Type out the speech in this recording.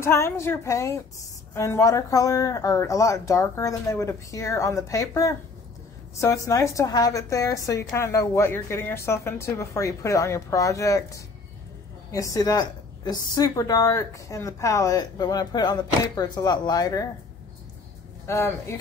Sometimes your paints and watercolor are a lot darker than they would appear on the paper. So it's nice to have it there so you kind of know what you're getting yourself into before you put it on your project. You see that is super dark in the palette, but when I put it on the paper, it's a lot lighter. You